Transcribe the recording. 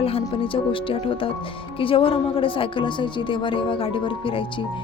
लहानपणीच्या गोष्टी आठवतात की जेव्हा रमाकडे सायकल असायची तेव्हा रेवा गाडीवर फिरायची.